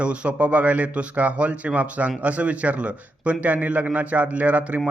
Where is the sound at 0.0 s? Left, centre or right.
Right.